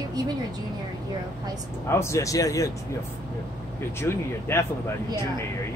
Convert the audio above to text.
Even your junior year of high school. I would suggest, yeah, your junior year, definitely by your junior year.